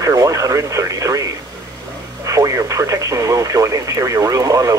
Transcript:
133. For your protection, move to an interior room on the